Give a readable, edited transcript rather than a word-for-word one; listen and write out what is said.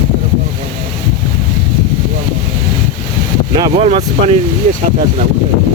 না, বল মাছ পানির ইয়ে সাথে আসে না।